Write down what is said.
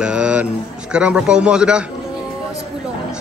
Dan sekarang berapa umur sudah? 10.